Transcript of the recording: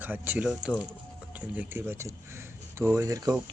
খাচ্ছিল, তো দেখতেই পাচ্ছেন। তো এদেরকেও।